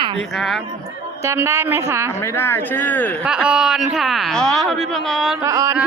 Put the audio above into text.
ดีครับ จำได้ไหมคะ จำไม่ได้ชื่อ ป้าออนค่ะ อ๋อพี่บังออน ป้าออน.